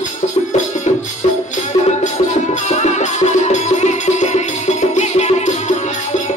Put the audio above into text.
(no speech)